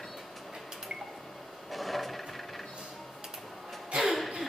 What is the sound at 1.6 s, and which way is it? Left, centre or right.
Wood, centre.